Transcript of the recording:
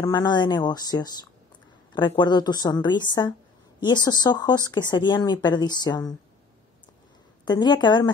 Hermano de negocios. Recuerdo tu sonrisa y esos ojos que serían mi perdición. Tendría que haberme